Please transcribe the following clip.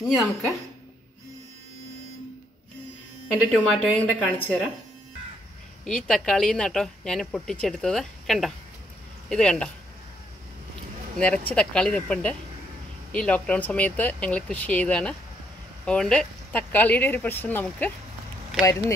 ഇനി നമുക്ക് എന്റെ ടൊമാറ്റോയും കൂടെ കാണിച്ചു തരാം. ഈ തക്കാളിയിൽ നിന്നാട്ടോ ഞാൻ പൊട്ടിച്ചെടുത്തത്. കണ്ടോ, ഇത് കണ്ടോ, നിറച്ച് തക്കാളി നിൽപ്പുണ്ട്. ഈ ലോക്ക്ഡൗൺ സമയത്ത് ഞങ്ങൾ കൃഷി ചെയ്തതാണ്. അതുകൊണ്ട് തക്കാളിയുടെ ഒരു പ്രശ്നം നമുക്ക് വരുന്നില്ല.